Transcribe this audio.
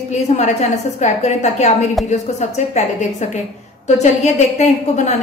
Please हमारा channel subscribe करें ताकि आप मेरी वीडियोस को सबसे पहले देख सकें। तो चलिए देखते हैं इसको बनाने।